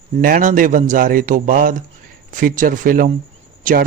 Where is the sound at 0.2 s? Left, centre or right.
Right.